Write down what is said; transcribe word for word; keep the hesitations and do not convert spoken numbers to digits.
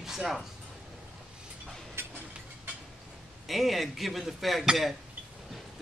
South. And given the fact that